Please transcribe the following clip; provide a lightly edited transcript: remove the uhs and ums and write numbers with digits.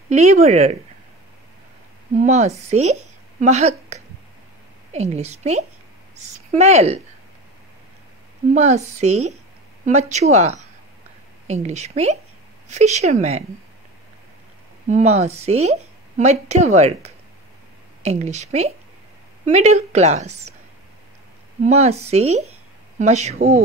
Labourer. म से महक, English में स्मेल। म से मछुआ, इंग्लिश में फिशरमैन। म से मध्य वर्ग, इंग्लिश में मिडिल क्लास। म से मशहूर।